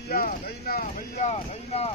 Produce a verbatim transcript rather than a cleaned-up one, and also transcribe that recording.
भैया भैया भैया।